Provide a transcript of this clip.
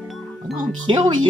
I'm gonna kill you.